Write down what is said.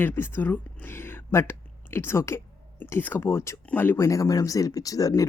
నేర్పిస్తుర్రు. But it's okay, తీసుకుపోవచ్చు. మళ్ళీ పోయినాక madams.